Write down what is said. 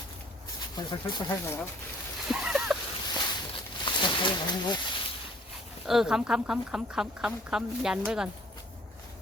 ค่อยๆค่อยๆมาแล้ว ค่อยๆมาแล้ว เออค้ำค้ำค้ำค้ำค้ำค้ำค้ำยันไว้ก่อน